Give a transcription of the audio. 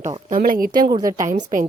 കേട്ടോ. നമ്മൾ ഏറ്റവും കൂടുതൽ ടൈം സ്പെൻഡ്.